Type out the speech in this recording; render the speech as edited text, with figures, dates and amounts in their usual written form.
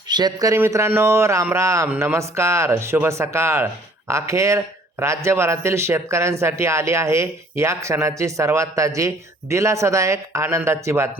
शेतकरी मित्रांनो, रामराम, नमस्कार, शुभ सकाळ. अखेर राज्यभरातील शेतकऱ्यांसाठी आली आहे या क्षणाची सर्वात ताजी दिलासादायक आनंदाची बातमी.